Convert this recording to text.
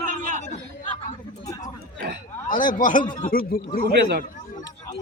আরে বল। উপরে।